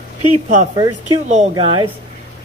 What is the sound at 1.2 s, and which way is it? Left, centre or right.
Speech, right.